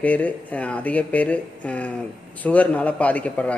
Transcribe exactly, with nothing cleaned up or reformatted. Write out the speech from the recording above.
பேர் அதிக பேர் சுகர்னால் பாதிக்கப்படுறாங்க.